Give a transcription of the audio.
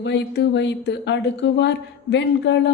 வைத்து வைத்து அடுக்குவார். வெண்கலம்.